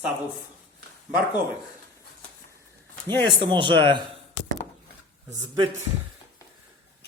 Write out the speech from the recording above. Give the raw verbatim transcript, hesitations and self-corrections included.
Stawów barkowych. Nie jest to może zbyt